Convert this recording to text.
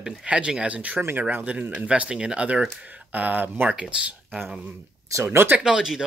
Been hedging as in trimming around it and investing in other markets. So no technology though.